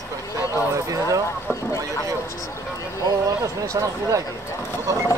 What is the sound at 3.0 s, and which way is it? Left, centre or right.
Speech, right.